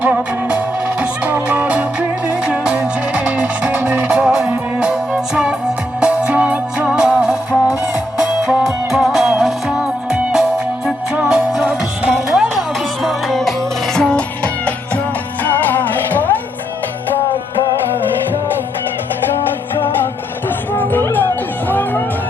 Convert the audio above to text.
Düşmanlarım beni görünce içleri kaynıyor. Çat çat çat pat pat pat çat çat çat çat düşmanlara düşmanlara çat çat çat pat pat pat çat çat çat düşmanlara düşmanlara.